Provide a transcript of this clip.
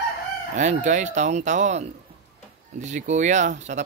Ayan guys, tahong-taho. Hindi si Kuya, sarap.